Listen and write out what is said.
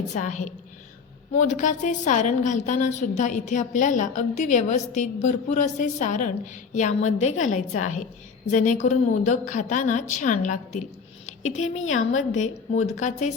आहे. मोदकाचे सारण घालताना सुद्धा इथे आपल्याला अगदी व्यवस्थित भरपूर असे सारण यामध्ये घालायचं आहे, जेणेकरून मोदक खाताना छान लागतील. इथे मी यामध्ये मोदकाचे